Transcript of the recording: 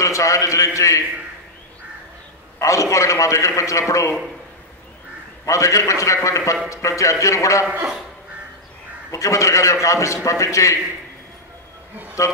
సహాయ నిధి నుంచి ఆదుకోవాలని మా దగ్గరకు వచ్చినప్పుడు మా దగ్గరకు వచ్చినటువంటి ప్రతి అర్జీని కూడా ముఖ్యమంత్రి గారి యొక్క ఆఫీస్కి పంపించి.